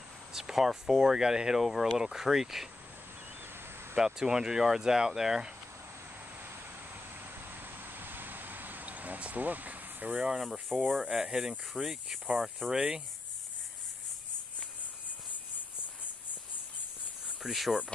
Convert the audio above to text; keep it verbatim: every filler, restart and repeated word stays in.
It's par four, you gotta hit over a little creek about two hundred yards out there. That's the look. Here we are, number four at Hidden Creek, par three. Pretty short par.